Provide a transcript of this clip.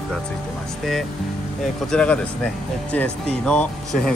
がついてまして、こちらがですね HST の周辺。